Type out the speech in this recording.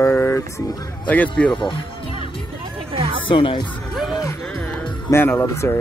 And, like, it's beautiful. So nice. Man, I love this area.